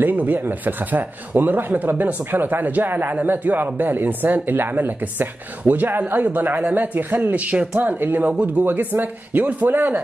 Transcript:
لأنه بيعمل في الخفاء. ومن رحمة ربنا سبحانه وتعالى جعل علامات يعرف بها الإنسان اللي عمل لك السحر، وجعل أيضا علامات يخلي الشيطان اللي موجود جوه جسمك يقول فلانة.